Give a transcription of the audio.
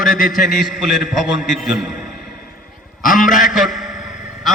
করে দিয়েছেন স্কুলের ভবনটির জন্য। আমরা এখন।